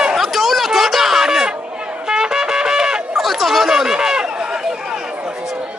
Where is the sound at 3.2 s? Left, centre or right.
Centre.